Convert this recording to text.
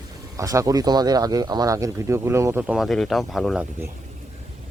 আশা করি তোমাদের আমার আগের ভিডিওগুলোর মতো তোমাদের এটাও ভালো লাগবে।